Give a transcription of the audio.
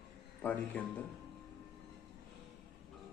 पानी के अंदर।